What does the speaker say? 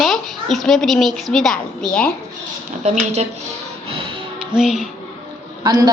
इसमें प्रीमिक्स भी डाल दिया है. आता मी ह्याच्यात अंदाज.